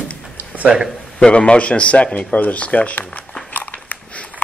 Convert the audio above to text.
Second. We have a motion and a second. Any further discussion?